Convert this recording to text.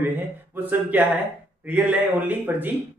हुए हैं वो सब क्या है, रियल है, ओनली फर्जी।